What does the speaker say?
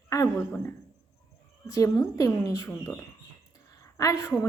আর বলবো না, যেমন তেমনই সুন্দর। আর সময়।